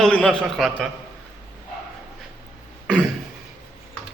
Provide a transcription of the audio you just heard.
Наша хата.